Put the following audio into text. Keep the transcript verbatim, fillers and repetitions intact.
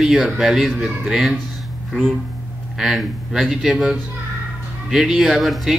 Your bellies with grains, fruit and vegetables. Did you ever think?